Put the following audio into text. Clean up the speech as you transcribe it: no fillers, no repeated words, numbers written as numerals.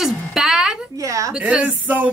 Is bad. Yeah. It is so